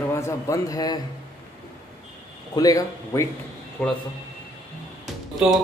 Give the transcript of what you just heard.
दरवाज़ा बंद है, खुलेगा, वेट थोड़ा सा। तो।